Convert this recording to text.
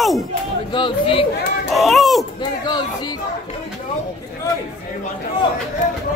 There we go, Zeke. Oh! There we go, Zeke.